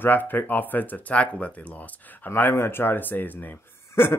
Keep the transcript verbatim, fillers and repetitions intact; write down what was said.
Draft pick offensive tackle that they lost. I'm not even going to try to say his name.